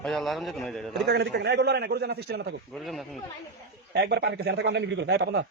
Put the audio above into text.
ভাই আল্লাহ যেত না। এদিক তাকান, এদিক তাকান। এই গরু লড়াই না, গরু জানা সৃষ্টি না থাকুক। গরু না তুমি। একবার পারফেক্ট আছে, না থাকলে আমরা বিক্রি করব। ভাই পাবো না।